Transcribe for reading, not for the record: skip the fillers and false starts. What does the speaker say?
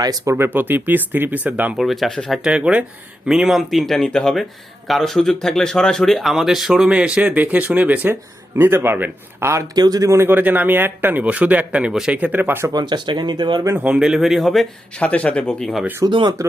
Price পড়বে প্রতি piece, 3 পিসের দাম পড়বে 460 টাকা করে। মিনিমাম 3টা নিতে হবে। কারো সুযোগ থাকলে সরাসরি আমাদের শোরুমে এসে দেখে শুনে বেছে নিতে পারবেন। আর কেউ যদি মনে করে যে না, আমি একটা নিব, শুধু একটা নিব, সেই ক্ষেত্রে 550 টাকায় নিতে পারবেন। হোম ডেলিভারি হবে, সাথে সাথে বুকিং হবে। শুধুমাত্র।